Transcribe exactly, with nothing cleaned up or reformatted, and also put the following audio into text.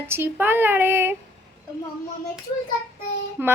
যাচ্ছি পার্লারে। মাম্মামের চুল কাটতে।